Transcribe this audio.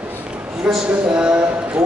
東方。